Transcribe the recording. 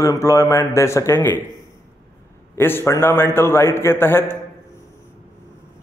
Employment दे सकेंगे। इस fundamental right के तहत।